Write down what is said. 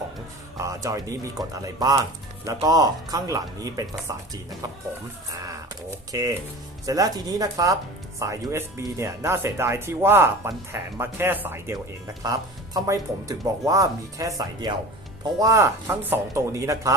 ของจอยนี้มีกฎอะไรบ้าง แล้วก็ข้างหลังนี้เป็นภาษาจีนนะครับผมโอเค เสร็จแล้วทีนี้นะครับสาย USB เนี่ยน่าเสียดายที่ว่ามันแถมมาแค่สายเดียวเองนะครับทำไมผมถึงบอกว่ามีแค่สายเดียว เพราะว่าทั้ง 2 ตัวนี้นะครับ